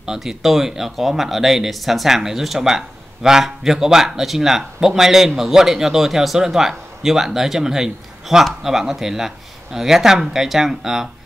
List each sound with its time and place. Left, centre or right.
0.0 s speech: centre